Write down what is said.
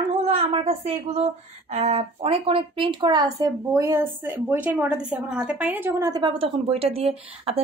হলো আমার কাছে এগুলো অনেক অনেক প্রিন্ট করা আছে, বই আছে, বইটা আমি অর্ডার দিচ্ছি, এখন হাতে পাই না, যখন হাতে পাবো তখন বইটা দিয়ে আপনার।